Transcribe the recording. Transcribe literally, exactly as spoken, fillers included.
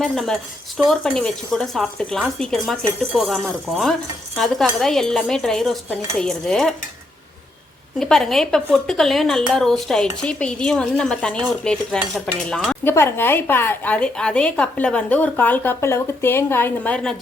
மாதிரி நம்ம ஸ்டோர் பண்ணி வச்சு கூட சாப்பிட்டுக்கலாம், சீக்கிரமாக கெட்டு போகாமல் இருக்கும். அதுக்காக தான் எல்லாமே ட்ரை ரோஸ்ட் பண்ணி செய்கிறது. இங்கே பாருங்கள், இப்போ பொட்டுக்கல்லையும் நல்லா ரோஸ்ட் ஆயிடுச்சு. இப்போ இதையும் வந்து நம்ம தனியாக ஒரு பிளேட்டுக்கு ட்ரான்ஸ்ஃபர் பண்ணிடலாம். இங்கே பாருங்கள், இப்போ அதே அதே கப்பில் வந்து ஒரு கால் கப் அளவுக்கு தேங்காய் இந்த மாதிரி நான்.